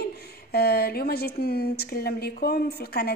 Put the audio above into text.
اليوم جيت نتكلم لكم في القناة.